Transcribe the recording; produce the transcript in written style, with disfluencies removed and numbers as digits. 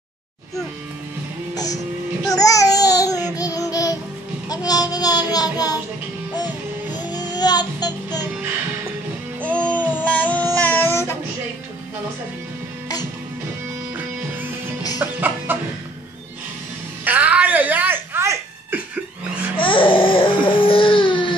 Eu preciso arranjar um emprego. De preferência bem longe daqui. Eu preciso dar um jeito na nossa vida. Ai, ai, ai, ai!